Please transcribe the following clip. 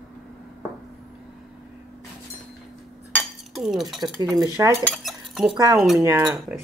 Немножко перемешать. Мука у меня